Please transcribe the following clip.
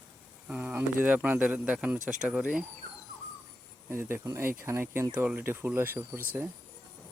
আমি যদি আপনাদের দেখানোর চেষ্টা করি, এই যে দেখুন, এইখানে কিন্তু অলরেডি ফুল এসে পড়ছে।